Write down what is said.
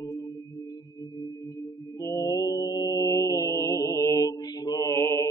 Δόξα.